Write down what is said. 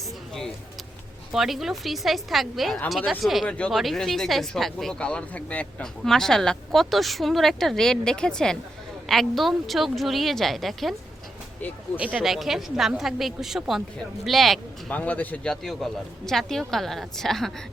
জি। বডিগুলো free size থাকবে, ঠিক আছে? বডি ফ্রি সাইজ থাকবে। কালার থাকবে একটা করে। মাশাআল্লাহ, কত সুন্দর একটা রেড দেখেছেন, একদম চোখ জুড়িয়ে যায়। দেখেন, এটা দেখেন, দাম থাকবে 2150। ব্ল্যাক, বাংলাদেশের জাতীয় কালার। জাতীয় কালার। আচ্ছা।